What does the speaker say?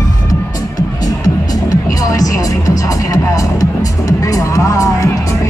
You always hear people talking about free your mind.